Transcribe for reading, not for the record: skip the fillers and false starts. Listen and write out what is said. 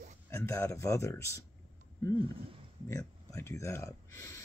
and that of others. Yep, I do that.